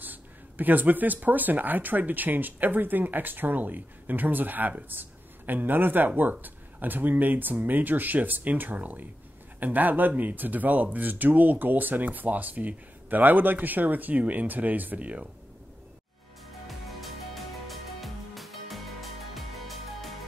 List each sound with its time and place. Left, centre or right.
0.0 s speech: right
16.6 s music: centre